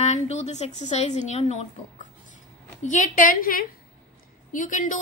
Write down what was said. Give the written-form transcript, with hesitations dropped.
And do this exercise in your notebook. ये 10 है. You can do.